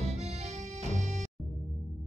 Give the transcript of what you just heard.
(no speech)